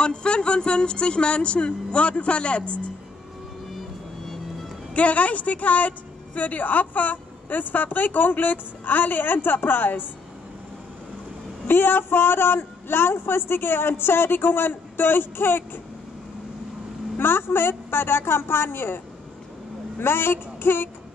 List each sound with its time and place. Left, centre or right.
0.0 s speech: left
4.9 s a woman's voice: left
11.6 s a woman's voice: left
17.2 s a woman's voice: left
20.0 s a woman's voice: left